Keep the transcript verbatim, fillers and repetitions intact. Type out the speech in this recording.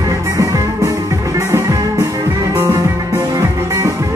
(no speech)